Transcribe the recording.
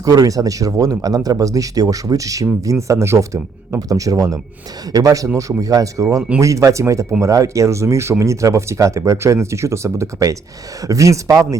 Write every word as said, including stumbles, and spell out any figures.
Скоро він стане червоним, а нам треба знищити його швидше, чим він стане жовтим. Ну, потім червоним. Як бачите, наношу йому гігантський урон, мої два тімейта помирають, і я розумію, що мені треба втікати, бо якщо я не втічу, то все буде капець. Він спавнить.